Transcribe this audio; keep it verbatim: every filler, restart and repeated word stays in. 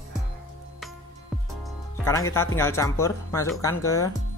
Sekarang kita tinggal campur, masukkan ke.